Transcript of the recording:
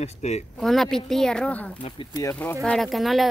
Con una pitilla roja. Una pitilla roja. Para que no le